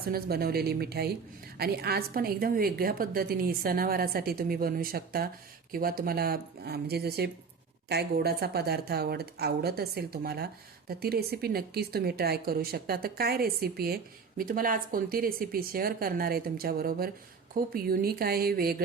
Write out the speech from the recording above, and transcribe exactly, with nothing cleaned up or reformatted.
पासूनच बनवलेली मिठाई आणि आज पण एकदम वेगळ्या पद्धतीने सणावारासाठी तुम्ही बनवू शकता किंवा तुम्हाला म्हणजे जसे काय गोडाचा पदार्थ आवडत आवडत असेल तुम्हाला तर ती रेसिपी नक्कीच तुम्ही ट्राय करू शकता. तर काय रेसिपी आहे, मी तुम्हाला आज कोणती रेसिपी शेअर करणार आहे तुमच्याबरोबर, खूप युनिक आहे, वेगळं.